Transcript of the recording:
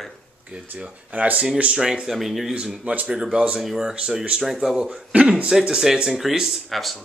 Good deal. And I've seen your strength. I mean, you're using much bigger bells than you were, so your strength level, safe to say it's increased. Absolutely.